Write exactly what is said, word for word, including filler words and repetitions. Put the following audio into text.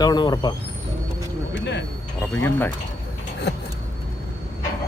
തവണ ഉറപ്പാണ്. ഉറപ്പിക്കണ്ടേ?